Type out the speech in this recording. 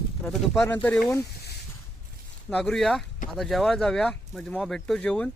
तर आता दुपारनंतर येऊन नागरूया, आता जेवायला जाऊया, म्हणजे मग भेटतो जेवून.